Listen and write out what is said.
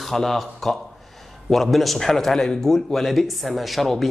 خلاق. وربنا سبحانه وتعالى بيقول ولبئس ما شروا به.